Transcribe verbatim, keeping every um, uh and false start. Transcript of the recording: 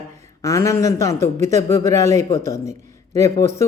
ఆనందంతో అంత ఉబ్బితబ్బిబ్బురాలైపోతోంది. రేపు వస్తూ.